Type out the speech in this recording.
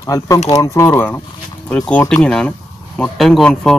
അല്പം കോൺഫ്ലോർ വേണം, ഒരു കോട്ടിങ്ങിനാണ്. മുട്ടയും കോൺഫ്ലോറും.